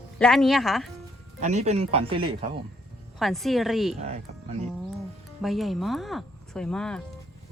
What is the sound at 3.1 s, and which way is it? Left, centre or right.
Speech, centre.